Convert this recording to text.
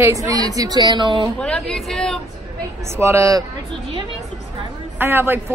Hey to the YouTube channel. What up, YouTube? Squad up. Rachel, do you have any subscribers? I have like